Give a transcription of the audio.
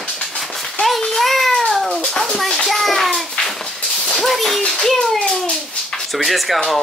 Hey yo! Oh my God! What are you doing? So we just got home.